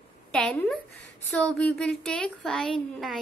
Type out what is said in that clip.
10. So we will take y 9.